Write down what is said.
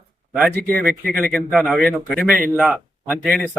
ರಾಜಕೀಯ ವ್ಯಕ್ತಿಗಳಿಗಿಂತ ನಾವೇನು ಕಡಿಮೆ ಇಲ್ಲ ಅಂತೇಳಿ.